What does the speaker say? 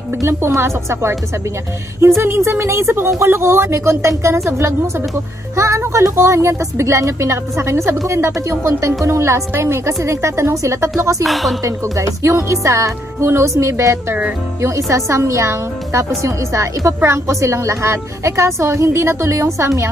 Biglang pumasok sa kwarto, sabi niya, "Insan, Insan, may naisip akong kalokohan. May content ka na sa vlog mo." Sabi ko, "Ha, anong kalokohan yan?" Tapos bigla niya pinakita sa akin. Sabi ko, yan dapat yung content ko nung last time eh. Kasi nagtatanong sila, tatlo kasi yung content ko, guys. Yung isa, Who Knows Me Better. Yung isa, Samyang. Tapos yung isa, ipaprank ko silang lahat. Eh kaso, hindi natuloy yung Samyang.